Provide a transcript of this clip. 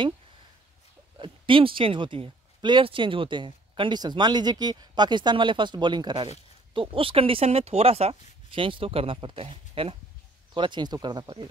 Teams change होती हैं, players change होते हैं, कंडीशंस। मान लीजिए कि पाकिस्तान वाले फर्स्ट बॉलिंग करा रहे, तो उस कंडीशन में थोड़ा सा चेंज तो करना पड़ता है, है ना, थोड़ा चेंज तो करना पड़ेगा।